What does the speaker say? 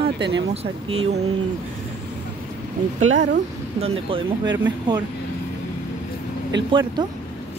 Tenemos aquí un claro donde podemos ver mejor el puerto.